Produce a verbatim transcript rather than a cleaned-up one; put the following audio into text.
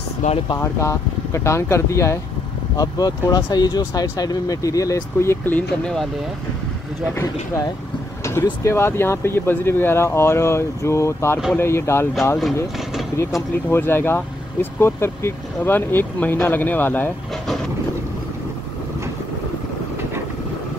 वाले पहाड़ का कटान कर दिया है। अब थोड़ा सा ये जो साइड साइड में मटेरियल है इसको ये क्लीन करने वाले हैं, ये जो आपको दिख रहा है। फिर उसके बाद यहाँ पे ये बजरी वगैरह और जो तारकोल है ये डाल डाल देंगे, फिर ये कंप्लीट हो जाएगा। इसको तकरीबन एक महीना लगने वाला है।